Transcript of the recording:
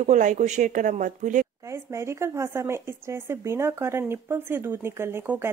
को लाइक और शेयर करना मत भूलिए। गाइस, मेडिकल भाषा में इस तरह से बिना कारण निप्पल से दूध निकलने को।